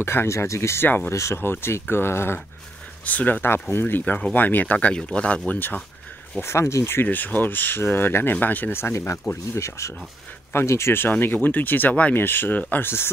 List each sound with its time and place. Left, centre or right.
0.0 s speech: left
1.1 s speech: left
3.1 s speech: left
5.5 s speech: left
6.4 s speech: left
8.9 s speech: left